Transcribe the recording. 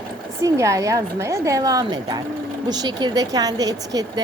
Singer yazmaya devam eder. Bu şekilde kendi etiketlerini